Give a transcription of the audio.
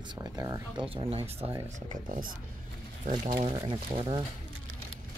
Right there. Those are nice size. Look at this. For $1.25.